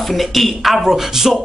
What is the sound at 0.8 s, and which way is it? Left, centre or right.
Speech, centre.